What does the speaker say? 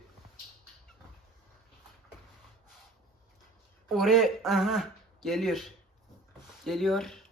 Oraya aha geliyor. Geliyor.